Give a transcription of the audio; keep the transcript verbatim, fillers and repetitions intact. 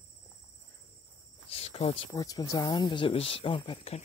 It's called Sportsman's Island because it was owned by the country.